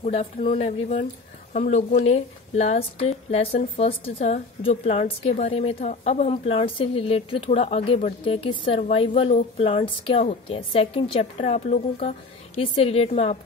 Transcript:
Good afternoon everyone. हम लोगों ने last lesson first था जो प्लांट्स के बारे में था। अब हम प्लांट्स से रिलेटेड थोड़ा आगे बढ़ते हैं कि survival of plants क्या होते हैं। सेकंड चैप्टर आप लोगों का, इससे रिलेटेड मैं आपको।